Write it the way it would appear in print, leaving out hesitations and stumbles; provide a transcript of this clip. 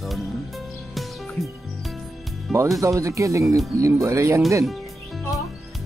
भाउजू, तपाईँ चाहिँ के लिम्बू अरे, याङदेन?